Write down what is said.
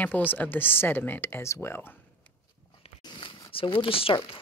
Samples of the sediment as well. So we'll just start